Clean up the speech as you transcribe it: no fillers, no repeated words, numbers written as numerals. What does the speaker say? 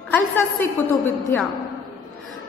Alsassi kuto vidya.